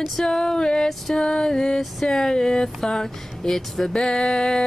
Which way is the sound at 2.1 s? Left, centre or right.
Centre.